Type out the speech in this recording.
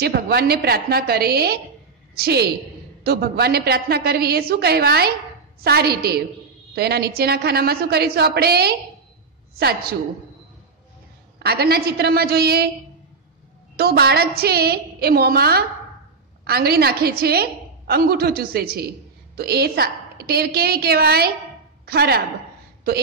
જે ભગવાનને પ્રાર્થના કરે છે. તો ભગવાનને પ્રાર્થના કરવી એ શું કહેવાય? સારી ટેવ. તો એના નીચેના ખાનામાં શું કરીશું આપણે? સાચું. આગળના ચિત્રમાં જોઈએ તો બાળક છે એ મોંમાં આંગળી નાખે છે, અંગૂઠો ચૂસે છે. તો એ ટેવ કેવી કહેવાય? ખરાબ. તો.